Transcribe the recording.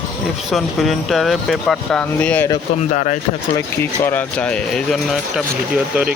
Epson প্রিন্টারে paper টান দিয়ে এরকম দাঁড়াই থাকলে কি করা যায়, এই জন্য একটা ভিডিও তৈরি।